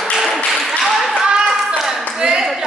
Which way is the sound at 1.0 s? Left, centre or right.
Centre.